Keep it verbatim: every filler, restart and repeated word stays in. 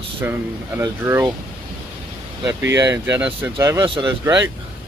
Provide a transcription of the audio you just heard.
And, and a drill that B A and Janice sent over, so that's great.